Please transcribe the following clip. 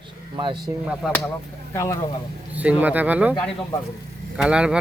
শিং মাথা ভালো, কালারও ভালো। শিং মাথা ভালো, গাড়ি লম্বা করে। কালার ভালো।